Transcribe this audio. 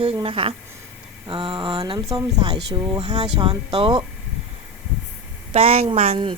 รึ่งนะคะ น้ำส้มสายชู 5 ช้อนโต๊ะ แป้งมัน